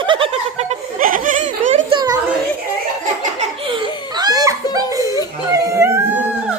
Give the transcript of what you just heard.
പേടിച്ചോടാ നീ.